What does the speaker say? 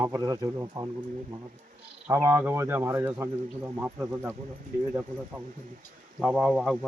महाप्रसाद ठेवलं, पावन करून घे. बाबा गवळद्या महाराजा स्वामी तुला महाप्रसाद दाखवला, देवे दाखवला, पावन करून घे. बाबा.